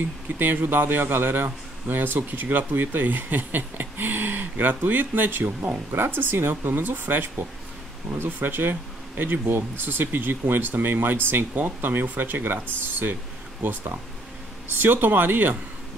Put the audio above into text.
Que tem ajudado aí a galera a ganhar seu kit gratuito aí. Gratuito, né, tio? Bom, grátis assim, né? Pelo menos o frete, pô. Pelo menos o frete é de boa. Se você pedir com eles também mais de 100 conto, também o frete é grátis, se você gostar. Se eu tomaria?